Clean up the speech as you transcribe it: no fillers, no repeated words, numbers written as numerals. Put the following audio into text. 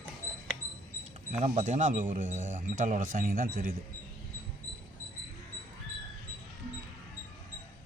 நிறம் பார்த்திங்கன்னா அப்படி ஒரு மெட்டலோட சைனிங் தான் தெரியுது.